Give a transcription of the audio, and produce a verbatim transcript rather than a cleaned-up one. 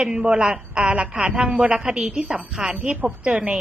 เป็นโบราณหลักฐานทางโบราณคดีที่สำคัญที่พบเจอใน